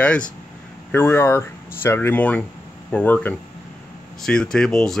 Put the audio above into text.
Guys, here we are, Saturday morning. We're working. See the tables.